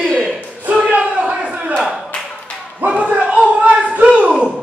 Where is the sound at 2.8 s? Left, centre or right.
Right.